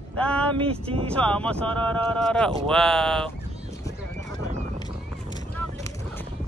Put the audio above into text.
दामी चिसो हावामा सर र वा।